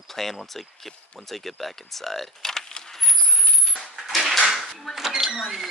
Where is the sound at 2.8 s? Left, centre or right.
Centre.